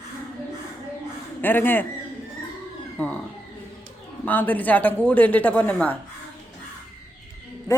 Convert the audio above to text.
ഇറങ്ങ്. ആ മാന്തല് ചാട്ടം കൂടി ഉണ്ടിട്ട പൊന്നമ്മ.